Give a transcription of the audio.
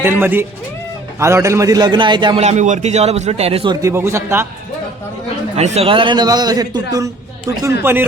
आज हॉटेलमध्ये लग्न आहे, त्यामुळे आम्ही वरती जेवायला बसलो, टॅरेस वरती बघू शकता. आणि सगळ्या जणांना बघा कसे तुटून तुटून पनीर.